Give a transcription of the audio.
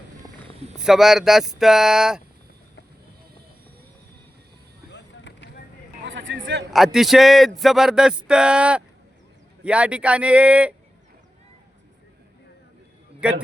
जबरदस्त, अतिशय जबरदस्त या ठिकाणी गती.